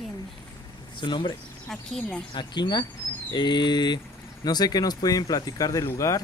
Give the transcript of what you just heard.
¿Su nombre? Aquina. Aquina. No sé qué nos pueden platicar del lugar.